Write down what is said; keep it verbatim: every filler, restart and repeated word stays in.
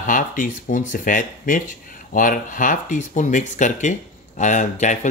Half tea spoon सफ़ेद मिर्च और half teaspoon mix करके जायफल।